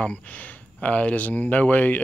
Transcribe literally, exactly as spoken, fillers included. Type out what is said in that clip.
Uh, it is in no way